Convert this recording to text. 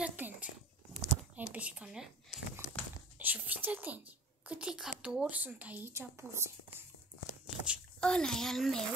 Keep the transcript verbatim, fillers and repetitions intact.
Atent. Ai pisica mea. Și fiți atenți câte cadouri sunt aici puse. Deci, ăla e al meu.